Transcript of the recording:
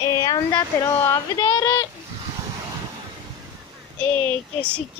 E andatelo a vedere. E che si